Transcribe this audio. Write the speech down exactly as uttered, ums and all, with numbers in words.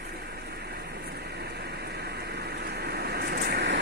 (no speech)